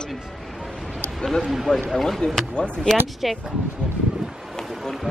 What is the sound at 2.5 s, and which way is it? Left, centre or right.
Speech, left.